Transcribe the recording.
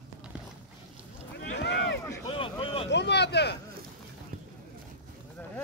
Bo'lmadi.